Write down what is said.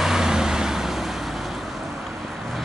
(no speech)